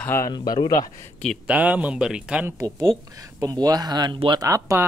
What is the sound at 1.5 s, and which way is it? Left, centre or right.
Speech, centre.